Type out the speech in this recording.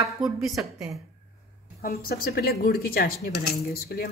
आप कूट भी सकते हैं। हम सबसे पहले गुड़ की चाशनी बनाएंगे। उसके लिए।